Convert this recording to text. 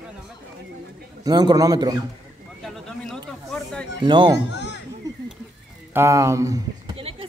No es un cronómetro. Porque a los 2 minutos corta. No.